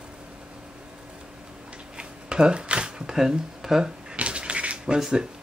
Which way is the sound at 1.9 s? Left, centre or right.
Right.